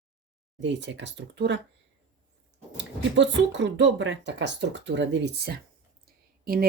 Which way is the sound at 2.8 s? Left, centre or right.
Right.